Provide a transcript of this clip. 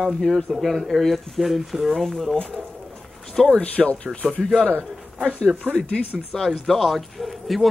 Down here, so they've got an area to get into their own little storage shelter. So if you got actually a pretty decent sized dog, he won't.